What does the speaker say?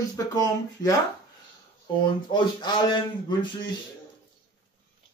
Bekommt, ja? Und euch allen wünsche ich.